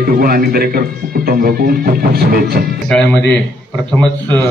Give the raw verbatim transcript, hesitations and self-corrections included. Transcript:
आणि दरेकर कुटुंबाकडून खूप खूप शुभेच्छा. शाळेमध्ये प्रथमच.